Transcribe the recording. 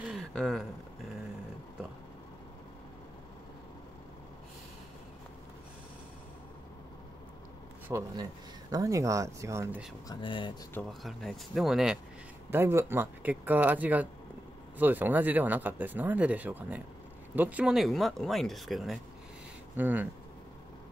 うん。そうだね。何が違うんでしょうかね。ちょっとわからないです。でもね、だいぶ、まあ、結果味が、そうですね、同じではなかったです。なんででしょうかね。どっちもね、うまいんですけどね。うん。